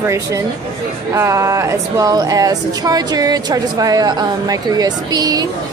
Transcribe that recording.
Version, as well as a charger. It charges via micro USB.